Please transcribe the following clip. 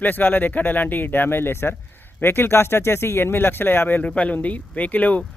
Place కాలేదు, ఎక్కడ ఎలాంటి డ్యామేజ్ లేదు sir. Vehicle cost వచ్చేసి 8,50,000 రూపాయలు ఉంది. వెహికల్.